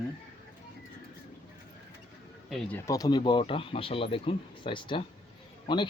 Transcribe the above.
এই যে প্রথমে বড়টা, মাশাআল্লাহ দেখুন সাইজটা অনেক।